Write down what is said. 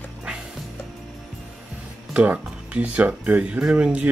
Так, 55 гривень є.